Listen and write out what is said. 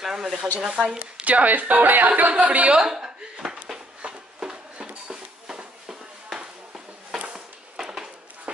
Claro, me dejáis en la calle. Ya ves, pobre, hace un frío.